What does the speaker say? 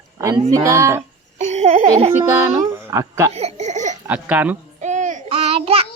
ఎన్సికా, ఎన్సికాను. అక్క, అక్కాను.